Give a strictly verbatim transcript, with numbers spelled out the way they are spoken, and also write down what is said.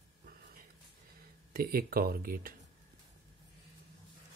تے اک اور گیٹ۔